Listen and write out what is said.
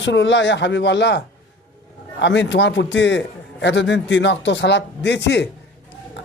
রাসূলুল্লাহ, ইয়া হাবিবাল্লাহ, আমি তোমার প্রতি এতদিন 3 ওয়াক্ত সালাত দিয়েছি।